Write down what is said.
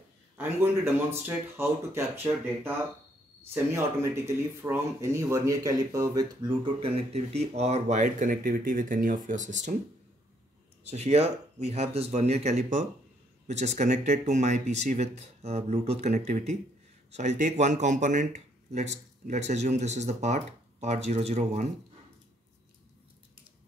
I'm going to demonstrate how to capture data semi-automatically from any vernier caliper with Bluetooth connectivity or wired connectivity with any of your system. So here we have this vernier caliper which is connected to my PC with Bluetooth connectivity. So I'll take one component. Let's assume this is the part 001.